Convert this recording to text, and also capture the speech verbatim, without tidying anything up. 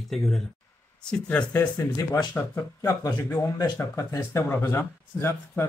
Birlikte görelim. Stres testimizi başlattık. Yaklaşık bir on beş dakika teste bırakacağım. Sıcaklıklar